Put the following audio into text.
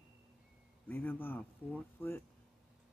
Maybe about a 4 foot.